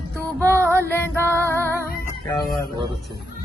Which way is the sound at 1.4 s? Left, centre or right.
Centre.